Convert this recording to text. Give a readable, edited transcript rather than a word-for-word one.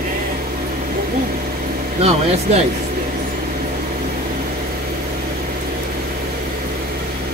Não, é S10.